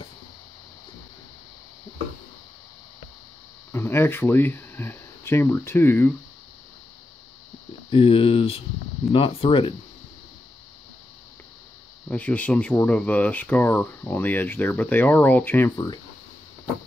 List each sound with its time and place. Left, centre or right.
3.7 s speech: centre
7.9 s speech: centre
12.1 s speech: centre